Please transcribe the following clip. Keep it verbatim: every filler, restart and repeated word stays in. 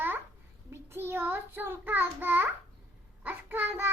Bitiyor. Son kaldı. Az kaldı.